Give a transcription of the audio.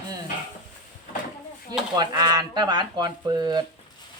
ยิ้มก่อนอ่านตาหวานก่อนเปิด